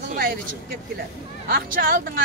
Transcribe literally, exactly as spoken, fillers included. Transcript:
Кылбай эле чыгып кеткиле. Акча алдыңар.